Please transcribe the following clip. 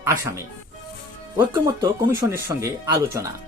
আসামে ঐক্যমত্য কমিশনের সঙ্গে আলোচনা।